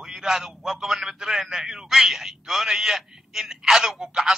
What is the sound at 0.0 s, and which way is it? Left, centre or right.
A man's voice, centre.